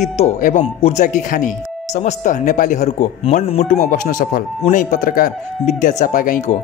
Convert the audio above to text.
व्यक्तित्व एवं ऊर्जाकी खानी समस्त नेपालीहरूको मनमुटुमा बस्न सफल उनै पत्रकार विद्या चापागाईको।